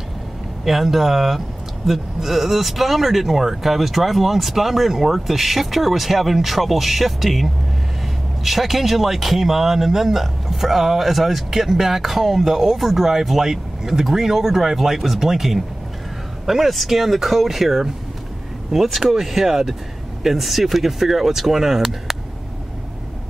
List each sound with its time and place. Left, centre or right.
0.7 s speech: centre